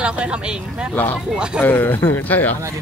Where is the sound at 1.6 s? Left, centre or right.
Left.